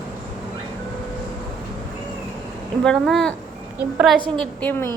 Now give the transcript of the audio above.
ഇവിടുന്ന് ഇപ്രാവശ്യം കിട്ടിയ മീൻ.